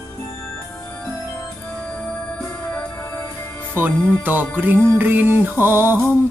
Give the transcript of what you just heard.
ฝนตกรินรินหอม